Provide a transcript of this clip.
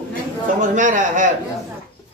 समझ में आ रहा है?